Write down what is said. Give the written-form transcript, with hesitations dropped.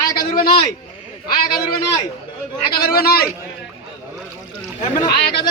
1000 রুপে নাই, 1000 রুপে নাই, 1000 রুপে নাই, 1000।